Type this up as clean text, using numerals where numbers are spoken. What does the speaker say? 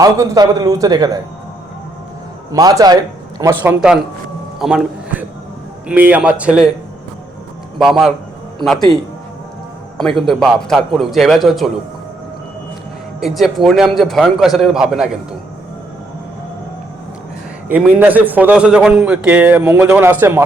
মাও কিন্তু তার মধ্যে লুজতে রেখে দেয়। মা চায় আমার সন্তান, আমার মেয়ে, আমার ছেলে বা আমার নাতি, আমি কিন্তু বাপ থাক করুক, যে এবার চলুক। এই যে পরিণাম যে ভয়ঙ্কর, সেটা কিন্তু ভাবে না। কিন্তু এই মীন রাশির ফোর্থ হাউসে যখন মঙ্গল যখন আসছে,